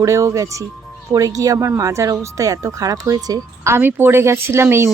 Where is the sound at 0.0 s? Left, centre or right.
Right.